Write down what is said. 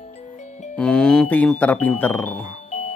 Pinter, pinter.